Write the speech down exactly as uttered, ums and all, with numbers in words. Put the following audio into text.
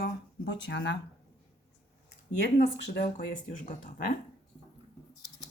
Bociana. Jedno skrzydełko jest już gotowe.